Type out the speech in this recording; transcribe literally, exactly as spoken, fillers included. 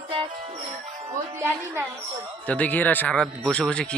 জানি না। তো দেখি এরা সারা রাত বসে বসে কি।